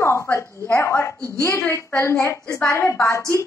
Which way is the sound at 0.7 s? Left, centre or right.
Left.